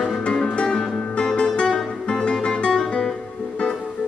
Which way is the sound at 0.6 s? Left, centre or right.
Centre.